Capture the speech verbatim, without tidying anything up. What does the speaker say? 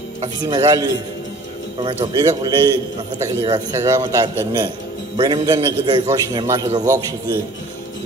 Αυτή τη μεγάλη προμετωπίδα που λέει με αυτά τα καλλιγραφικά γράμματα Ατενέ. Μπορεί να μην ήταν ένα κεντρικό σινεμά σαν το Vox εκεί.